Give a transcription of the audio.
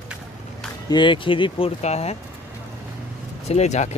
ये खिदिरपुर का है, चलिए जाके।